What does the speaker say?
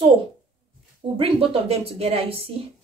So we'll bring both of them together, you see.